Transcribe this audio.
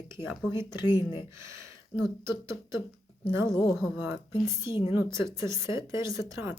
Або вітрини, ну, тобто налогова, пенсійне, ну, це все теж затрати.